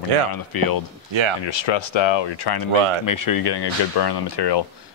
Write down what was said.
When you're on the field and you're stressed out, you're trying to make sure you're getting a good burn on the material.